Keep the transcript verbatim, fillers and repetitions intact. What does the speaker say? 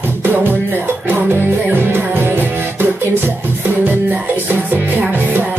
Going out on a late night, looking tight, feeling nice. It's a cockfight.